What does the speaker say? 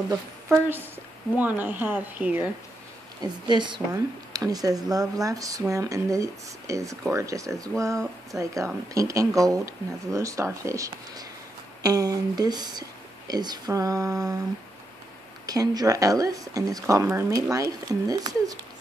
The first one I have here is this one, and it says Love, Laugh, Swim, and this is gorgeous as well. It's like pink and gold, and has a little starfish. And this is from Kendra Ellis, and it's called Mermaid Life, and this is